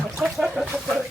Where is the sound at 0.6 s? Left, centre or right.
Centre.